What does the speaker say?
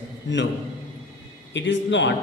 No, it is not.